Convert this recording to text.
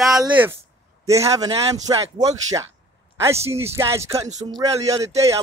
I live, they have an Amtrak workshop. I seen these guys cutting some rail the other day. I